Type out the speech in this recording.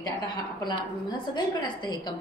आता हा आपला हा सगळ्यांकडे असतं हे.